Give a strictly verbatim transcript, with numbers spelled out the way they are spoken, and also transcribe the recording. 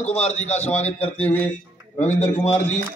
कुमार जी का स्वागत करते हुए रविंद्र कुमार जी।